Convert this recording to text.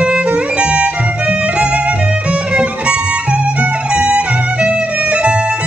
(no speech)